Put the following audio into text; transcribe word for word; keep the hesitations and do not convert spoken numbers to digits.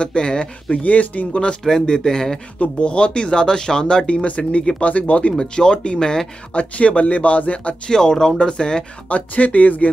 सकते हैं, तो ये इस टीम को ना स्ट्रेंथ देते हैं। तो बहुत ही ज्यादा शानदार टीम है सिडनी के पास, एक बहुत ही मैच्योर टीम है, अच्छे बल्लेबाज हैं, अच्छे ऑलराउंडर्स हैं, अच्छे तेज गेंद।